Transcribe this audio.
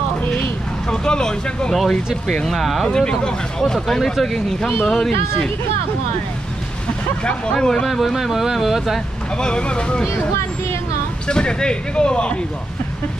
鱼。差不多落鱼先讲。落鱼这边啦，我就讲你最近耳孔无好，你毋是？你看看咧。莫卖莫卖莫卖莫卖，我知。啊，莫卖莫卖。你有幻听哦。这要食这，你讲无？